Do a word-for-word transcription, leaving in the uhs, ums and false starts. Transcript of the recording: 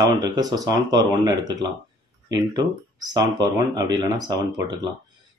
Seven இருக்குது. So seven power one எடுத்துக்கலாம். Into seven power one, அப்படி இல்லைனா செவன் போட்டுக்கலாம்.